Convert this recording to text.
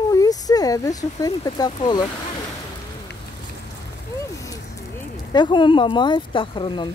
Είσαι, δεν σου φαίνεται καθόλου. Έχουμε μαμά 7 χρονών.